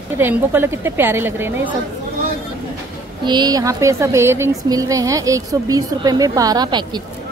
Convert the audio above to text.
Rainbow colour कितने प्यारे लग रहे हैं ना ये सब। ये यहाँ पे सब इयर रिंग्स मिल रहे हैं 120 रुपए में 12 पैकेट।